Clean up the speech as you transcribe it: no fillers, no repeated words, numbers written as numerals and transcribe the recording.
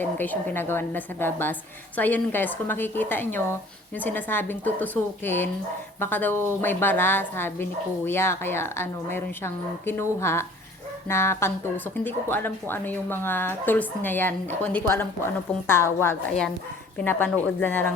Guys, yung ginagawa nila sa labas. So, ayun guys, kung makikita nyo, yung sinasabing tutusukin, baka daw may bara, sabi ni kuya. Kaya ano, mayroon siyang kinuha na pantusok. Hindi ko po alam kung ano yung mga tools niya yan. Hindi ko alam kung ano pong tawag. Ayan, pinapanood na lang.